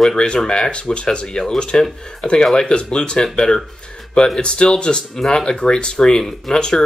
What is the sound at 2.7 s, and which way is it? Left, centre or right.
Speech, left.